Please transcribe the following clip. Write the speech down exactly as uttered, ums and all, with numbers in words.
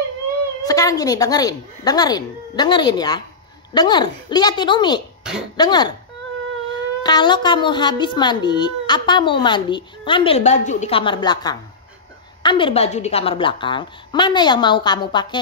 Sekarang gini, dengerin, dengerin, dengerin ya. Denger, liatin Umi. Denger. Kalau kamu habis mandi, apa mau mandi, ngambil baju di kamar belakang. Ambil baju di kamar belakang, mana yang mau kamu pakai?